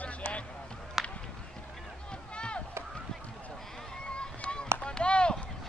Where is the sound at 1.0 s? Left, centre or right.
Centre.